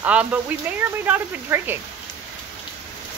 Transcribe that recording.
But we may or may not have been drinking.